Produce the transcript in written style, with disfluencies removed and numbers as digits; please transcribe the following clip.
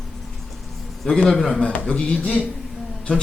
여기 넓이는 얼마야? 여기 2지?